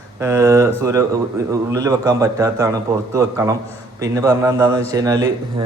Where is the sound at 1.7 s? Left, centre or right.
Centre.